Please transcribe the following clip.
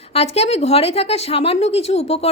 আজকে আমি ঘরে থাকা সামান্য কিছু উপকরণ।